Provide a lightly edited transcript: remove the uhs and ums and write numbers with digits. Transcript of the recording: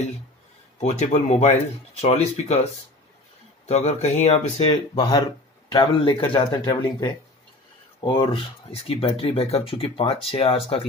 Portable mobile trolley speakers. तो अगर कहीं आप इसे बाहर ट्रैवल लेकर जाते हैं ट्रैवलिंग पे, और इसकी बैटरी बैकअप चूँकि 5-6 आवर्स का।